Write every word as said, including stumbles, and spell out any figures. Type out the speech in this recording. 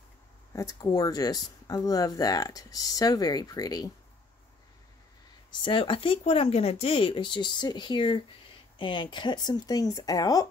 That's gorgeous. I love that. So very pretty. So I think what I'm gonna do is just sit here and cut some things out.